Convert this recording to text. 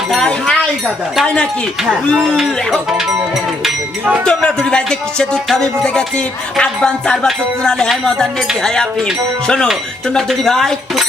তাই? হাই দাদা। তাই নাকি? তোমরা দুটি ভাইকে কিসে দুধ খাবে বুঝে গেছি। আটবান চার বছর নালে হয় মদান নেই হয় আফিম। শোনো, তোমরা দুটি ভাই।